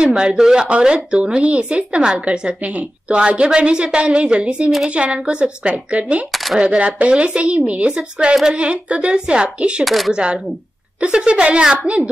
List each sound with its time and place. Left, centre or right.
0.0 s speech: centre
9.8 s speech: centre
10.1 s speech: right